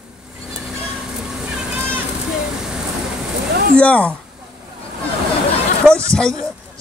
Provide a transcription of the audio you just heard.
야, 그.